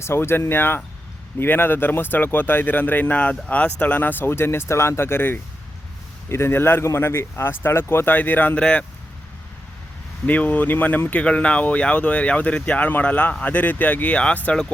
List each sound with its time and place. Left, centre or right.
0.0 s speech: left
10.2 s speech: centre